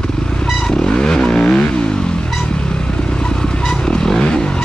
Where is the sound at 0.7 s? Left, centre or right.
Centre.